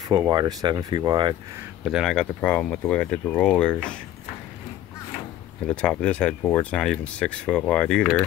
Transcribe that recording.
Foot wide or 7 feet wide. But then I got the problem with the way I did the rollers. At the top of this headboard's not even 6 foot wide either.